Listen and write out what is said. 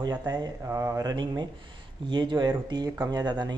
हो जाता है रनिंग में। ये जो एयर होती है ये कम या ज़्यादा नहीं।